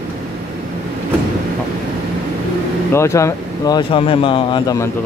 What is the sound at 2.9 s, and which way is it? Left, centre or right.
Speech, centre.